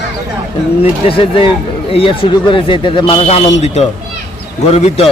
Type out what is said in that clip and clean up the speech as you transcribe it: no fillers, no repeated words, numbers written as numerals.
নির্দেশে যে ইয়ে শুরু করেছে, এটাতে মানুষ আনন্দিত, গর্বিত।